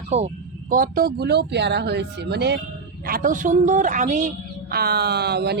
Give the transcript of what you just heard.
দেখো কতগুলো পেয়ারা হয়েছে, মানে এত সুন্দর। আমি মানে।